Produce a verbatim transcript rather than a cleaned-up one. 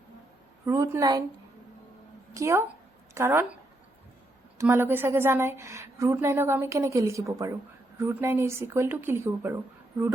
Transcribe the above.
Root nine. কিয়? কাৰণ তোমালোকে চাগে জানাই, ৰুট নাইনক আমি কেনেকৈ লিখিব পাৰোঁ? Root nine is equal to কি লিখিব পাৰোঁ? ৰুট।